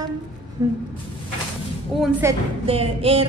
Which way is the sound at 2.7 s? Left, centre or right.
Right.